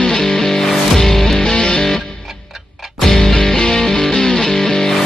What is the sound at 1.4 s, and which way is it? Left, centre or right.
Music, centre.